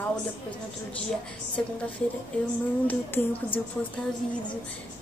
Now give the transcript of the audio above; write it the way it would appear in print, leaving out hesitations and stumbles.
Depois no outro dia, segunda-feira, eu não deu tempo de eu postar vídeo.